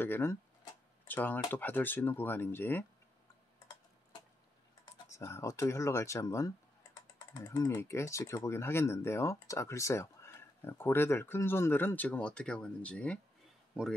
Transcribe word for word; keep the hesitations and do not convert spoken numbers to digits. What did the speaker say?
에는 저항을 또 받을 수 있는 구간인지, 자, 어떻게 흘러갈지 한번 흥미있게 지켜보긴 하겠는데요. 자, 글쎄요. 고래들, 큰 손들은 지금 어떻게 하고 있는지 모르겠.